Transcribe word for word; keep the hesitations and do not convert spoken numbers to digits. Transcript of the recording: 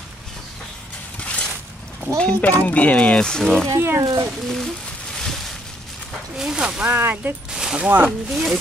কঠিন প্যাকিং দিয়ে নিয়ে এসছো। এ বাবা, এটা ঠাকুমা।